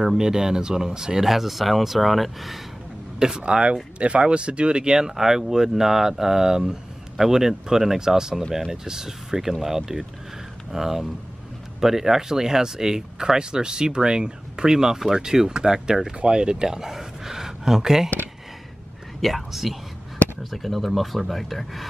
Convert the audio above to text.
Mid-end is what I'm gonna say. It has a silencer on it. If I was to do it again, I would not. I wouldn't put an exhaust on the van. It's just freaking loud, dude. But it actually has a Chrysler Sebring pre-muffler too back there to quiet it down. Okay. Yeah, see, there's like another muffler back there.